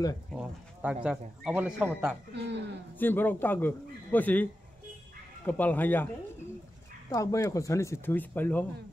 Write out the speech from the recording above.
Oh, takjak. Obo le sabo tak? Chini borok tago. Bosi kapal haya. Tak bai ko sani si thui pailo.